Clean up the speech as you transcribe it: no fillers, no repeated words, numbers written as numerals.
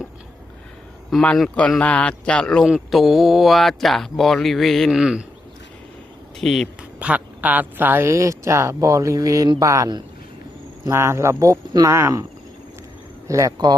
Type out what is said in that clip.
มันก็น่าจะลงตัวจ้ะ บริเวณที่พักอาศัยจ้ะ บริเวณบ้านนะ ระบบน้ำ และก็